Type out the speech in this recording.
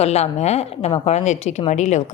சொல்லாமல் நம்ம குழந்தைய தூக்கி மடியில்.